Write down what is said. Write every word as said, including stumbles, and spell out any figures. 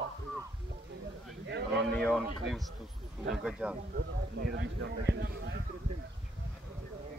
Ono nije on kriv što su ga gađali. Nije razmišljao taj.